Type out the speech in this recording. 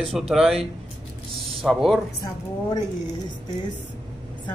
Eso trae sabor. Sabor y este es.